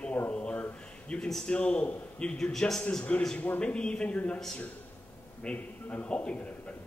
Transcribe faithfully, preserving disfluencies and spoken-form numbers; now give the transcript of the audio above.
Moral, or you can still, you, you're just as good as you were, maybe even you're nicer. Maybe. I'm hoping that everybody